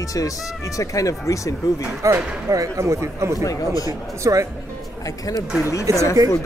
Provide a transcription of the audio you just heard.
It's a kind of recent movie. All right, I'm with you. I'm with you. I'm with you. It's all right. I cannot believe that It's okay.